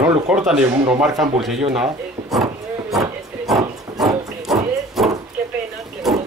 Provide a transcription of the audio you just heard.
No lo cortan y no marcan bolsillo, nada.